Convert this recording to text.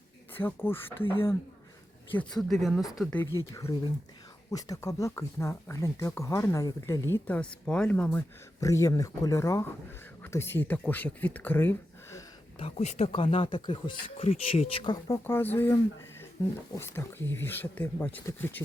Ця коштує 599 гривень. Ось така блакитна, гляньте, як гарна, як для літа, з пальмами, в приємних кольорах. Хтось її також як відкрив. Так, ось така на таких ось крючечках показує. Ось так її вішати, бачите, крючечки.